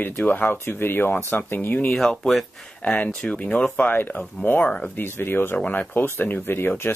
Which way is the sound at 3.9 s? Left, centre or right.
Left.